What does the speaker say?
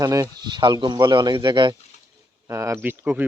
এখানে শালগম বলে, অনেক জায়গায় বিটকপি।